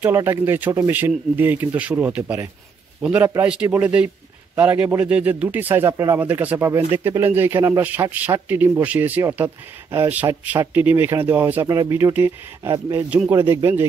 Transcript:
চলাটা কিন্তু এই ছোট মেশিন দিয়েই কিন্তু শুরু হতে পারে। বন্ধুরা, প্রাইসটি বলে দেই, তার আগে বলে দেই যে দুটি সাইজ আপনারা আমাদের কাছে পাবেন। দেখতে পেলেন যে এখানে আমরা 60টি ডিম বসিয়েছি, অর্থাৎ 60টি ডিম এখানে দেওয়া হয়েছে। আপনারা ভিডিওটি জুম করে দেখবেন যে।